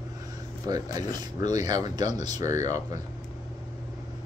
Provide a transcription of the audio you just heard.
But I just really haven't done this very often.